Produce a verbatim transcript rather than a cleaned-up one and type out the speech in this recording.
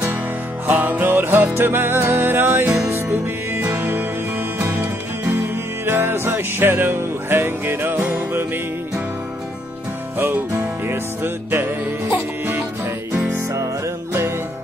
I'm not half the man I used to be. There's a shadow hanging over me. Oh, yesterday came suddenly.